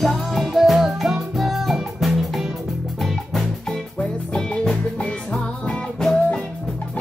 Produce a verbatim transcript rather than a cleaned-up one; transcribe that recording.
Jungle, jungle, where's the living is harder.